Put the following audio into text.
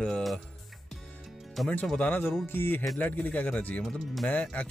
Comments में बताना ज़रूर कि हेडलाइट के लिए क्या करना चाहिए। मतलब मैं